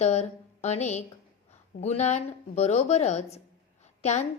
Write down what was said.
तर अनेक गुणांबरोबरच.